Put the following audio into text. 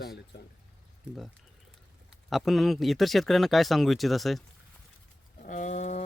चांगले चांगले. बरं, आपण इतर शेतकऱ्यांना काय सांगू इच्छित असेल?